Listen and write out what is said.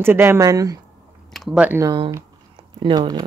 To them, and but no.